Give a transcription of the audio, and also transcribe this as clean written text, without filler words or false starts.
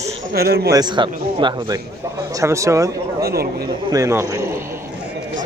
الله يسخر، الله يحفظك. شحال باش هذا؟ 42. 42.